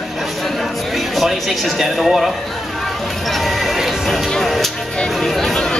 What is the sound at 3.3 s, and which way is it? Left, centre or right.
Speech, centre.